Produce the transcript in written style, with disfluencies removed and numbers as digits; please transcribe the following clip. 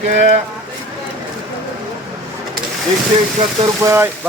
171 रुपये.